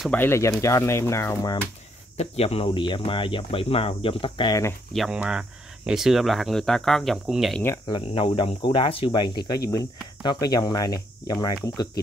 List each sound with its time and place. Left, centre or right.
0.0 s speech: centre
2.1 s speech: left
4.9 s speech: centre
7.6 s speech: centre